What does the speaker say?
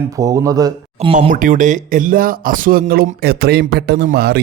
പോകുന്നത്. മമ്മൂട്ടിയുടെ എല്ലാ അസുഖങ്ങളും എത്രയും പെട്ടെന്ന് മാറി.